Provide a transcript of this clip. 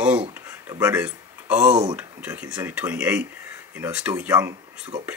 Old. The brother is old. I'm joking, he's only 28. You know, still young, still got